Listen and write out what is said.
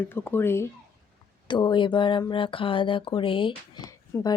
গল্প করে। তো এবার আমরা খাওয়া দাওয়া করে।